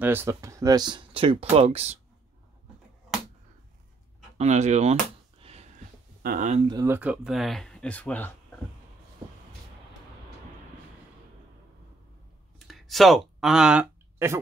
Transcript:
There's two plugs, and there's the other one. And look up there as well. So, if it